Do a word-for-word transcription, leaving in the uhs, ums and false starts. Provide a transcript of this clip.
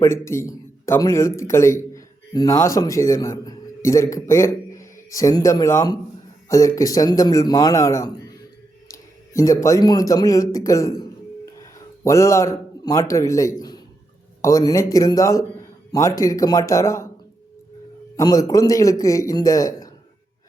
படுத்தி தமிழ் எழுத்துக்களை நாசம் செய்தனர். இதற்கு பெயர் செந்தமிழாம், அதற்கு செந்தமிழ் மாநாடாம். இந்த பதிமூணு தமிழ் எழுத்துக்கள் வள்ளலார் மாற்றவில்லை. அவர் நினைத்திருந்தால் மாற்றியிருக்க மாட்டாரா? நமது குழந்தைகளுக்கு இந்த.